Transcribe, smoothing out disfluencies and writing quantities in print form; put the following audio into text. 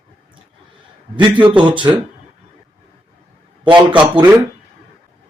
দ্বিতীয়ত হচ্ছে পল কাপুরের।